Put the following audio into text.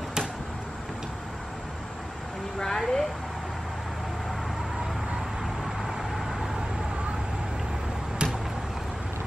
Can you ride it?